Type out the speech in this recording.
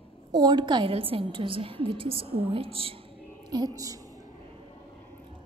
Odd chiral centers है, that is OH, H.